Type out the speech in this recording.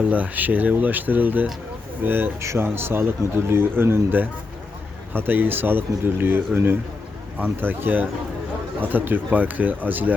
Şehre ulaştırıldı ve şu an Sağlık Müdürlüğü önünde, Hatay İl Sağlık Müdürlüğü önü, Antakya Atatürk Parkı, Azile.